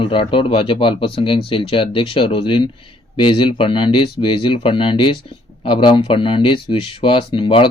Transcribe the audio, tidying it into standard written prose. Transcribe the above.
राठोड, भाजपा अल्पसंख्याक सेलचे अध्यक्ष रोजलिन बेझिल फर्नांडिस, बेझिल फर्नांडिस, अब्राहम फर्नांडिस, विश्वास निंबाळकर.